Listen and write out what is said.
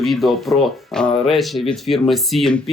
Відео про речі від фірми CMP.